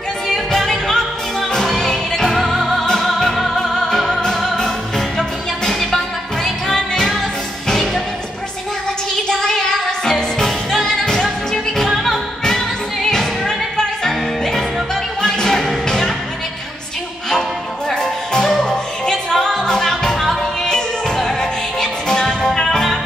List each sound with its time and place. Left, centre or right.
0.3 s music: centre
2.3 s music: centre
9.3 s music: centre
12.4 s music: centre
17.3 s music: centre
21.4 s music: centre